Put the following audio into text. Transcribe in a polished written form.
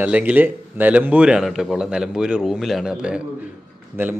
അല്ലെങ്കിൽ നിലമ്പൂരാണ് കേട്ടോ ഇപ്പോൾ ഉള്ളത്. നിലമ്പൂർ റൂമിലാണ്. അപ്പോൾ.